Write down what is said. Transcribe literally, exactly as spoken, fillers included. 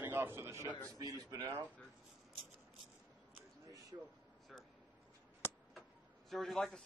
Off to the ship, Speedy Spadero. Nice show. Sir. Sir, would you like to